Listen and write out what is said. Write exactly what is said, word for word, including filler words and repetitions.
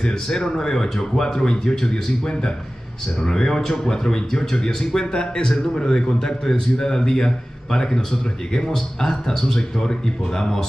El cero nueve ocho, cuatro veintiocho, diez cincuenta. cero nueve ocho, cuatro veintiocho, diez cincuenta es el número de contacto de Ciudad al Día para que nosotros lleguemos hasta su sector y podamos